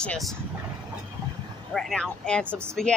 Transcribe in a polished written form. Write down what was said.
Right now, and some spaghetti.